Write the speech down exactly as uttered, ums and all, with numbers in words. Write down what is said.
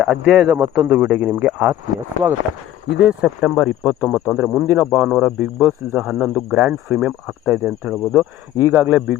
ಅಧ್ಯಾಯದ ಮತ್ತೊಂದು ವಿಡಿಯೋಗೆ ನಿಮಗೆ ಆತ್ಮೀಯ ಸ್ವಾಗತ. ಇದೇ ಸೆಪ್ಟೆಂಬರ್ ಇಪ್ಪತ್ತೊಂಬತ್ತು, ಅಂದರೆ ಮುಂದಿನ ಭಾನುವಾರ big boss season ಹನ್ನೊಂದು ಗ್ರ್ಯಾಂಡ್ ಪ್ರೀಮಿಯಂ ಆಗ್ತಾ ಇದೆ ಅಂತ ಹೇಳ್ಬೋದು. ಈಗಾಗಲೇ ಬಿಗ್.